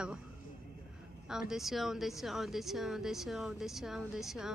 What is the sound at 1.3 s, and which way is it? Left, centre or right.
Speech, centre.